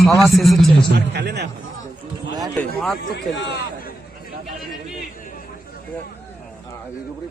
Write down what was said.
বাবা শেষ হচ্ছে, মারাত্মক খেলছে।